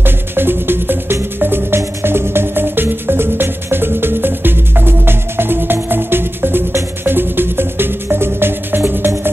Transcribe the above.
(no speech)